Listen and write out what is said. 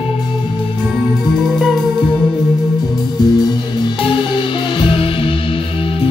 (no speech)